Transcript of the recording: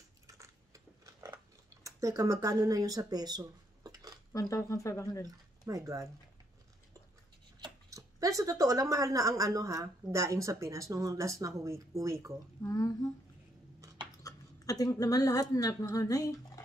Teka, magkano na yun sa peso? 1,500. My God. Pero sa totoo lang, mahal na ang ano ha, daing sa Pinas nung last na uwi ko. I think naman lahat na mahal na eh.